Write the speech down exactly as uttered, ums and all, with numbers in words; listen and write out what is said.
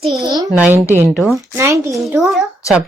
Nineteen to nineteen to. Chapter.